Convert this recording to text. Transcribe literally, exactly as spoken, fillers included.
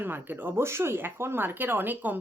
Market. অবশ্যই এখন market অনেক কম।